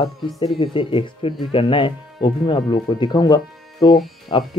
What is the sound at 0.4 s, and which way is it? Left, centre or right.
Speech, centre.